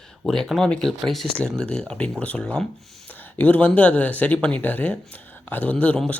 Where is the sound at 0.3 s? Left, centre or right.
Centre.